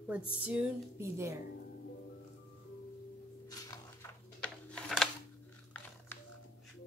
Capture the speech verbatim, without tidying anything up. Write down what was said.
Would soon be there.